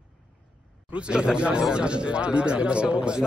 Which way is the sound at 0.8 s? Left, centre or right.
Centre.